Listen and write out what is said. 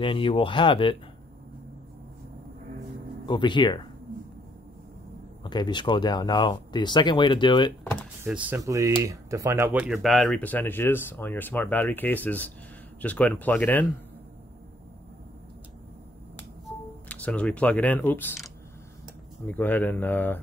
Then you will have it over here. Okay, if you scroll down. Now, the second way to do it is simply to find out what your battery percentage is on your smart battery case is just go ahead and plug it in. As soon as we plug it in, oops, let me go ahead and